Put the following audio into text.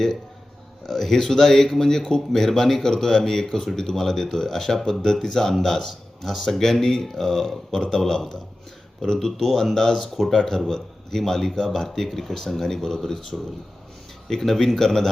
हे सुद्धा एक म्हणजे खूप मेहरबानी करतोय आम्ही, एक कसोटी तुम्हाला देतोय, अशा पद्धतीचा अंदाज हा सगळ्यांनी वर्तवला होता. परंतु तो अंदाज खोटा ठरवत ही मालिका भारतीय क्रिकेट संघाने बरोबरीत सोडवली. एक नवीन कर्णधार.